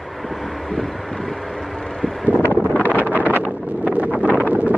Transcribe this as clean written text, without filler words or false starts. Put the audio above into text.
(no speech)